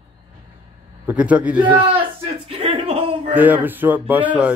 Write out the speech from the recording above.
But Kentucky just Yes, it's game over. They have a short bus ride.